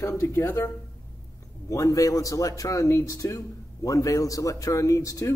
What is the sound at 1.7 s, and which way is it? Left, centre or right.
Speech, left.